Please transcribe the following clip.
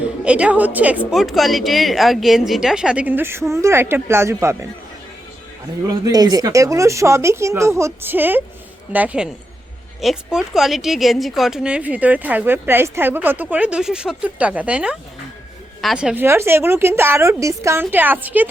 এটা হচ্ছে এক্সপোর্ট কোয়ালিটির গেঞ্জিটা, সাথে কিন্তু সুন্দর একটা প্লাজো পাবেন। এই যে এগুলো সবই কিন্তু হচ্ছে দেখেন এক্সপোর্ট কোয়ালিটি গেঞ্জি কটনের ভিতরে থাকবে। প্রাইস থাকবে কত করে? 270 টাকা, তাই না? আচ্ছা ভিউয়ার্স, এগুলো কিন্তু আরও ডিসকাউন্টে আজকে।